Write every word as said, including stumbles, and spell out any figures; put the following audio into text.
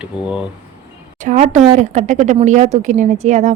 போவோம். ஷார்ட்டு வேறு கட்ட கட்ட முடியாது தூக்கி நினச்சி அதான்.